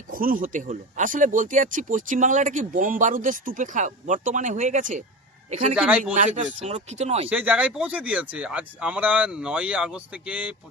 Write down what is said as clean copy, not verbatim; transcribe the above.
খুন হতে হলো। আসলে বলতে যাচ্ছি, পশ্চিমবাংলাটা কি বম বারুদের স্তূপে বর্তমানে হয়ে গেছে? এখানে কি জায়গায় পৌঁছে নারীরা দিয়েছে। সংরক্ষিত নয়? সেই জায়গায় পৌঁছে দিয়েছে। আজ আমরা 9 আগস্ট থেকে